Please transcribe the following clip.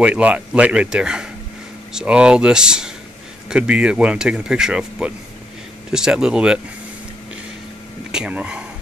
White light right there. So all this could be what I'm taking a picture of, but just that little bit. The camera.